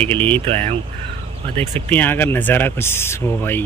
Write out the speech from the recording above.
के लिए ही तो आया हूँ। और देख सकते हैं यहाँ का नज़ारा कुछ वो भाई।